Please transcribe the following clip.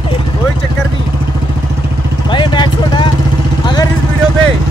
कोई चक्कर नहीं भाई, मैक्स है। अगर इस वीडियो पे।